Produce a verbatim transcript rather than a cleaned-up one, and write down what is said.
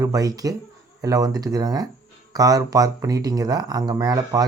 Bike எல்லாம் வந்துட்டு இருக்கிறாங்க. கார் பார்க் பண்ணிட்டு இங்கே தான் அங்கே மேலே பார்க்.